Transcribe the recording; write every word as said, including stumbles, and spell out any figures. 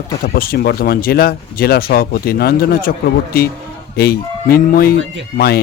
তথা পশ্চিম বর্ধমান জেলা জেলা সভাপতি নরেন্দ্রনাথ চক্রবর্তী এই মৃন্ময়ী মায়ের।